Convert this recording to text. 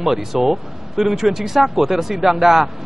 Mở tỷ số từ đường chuyền chính xác của Teerasil Dangda.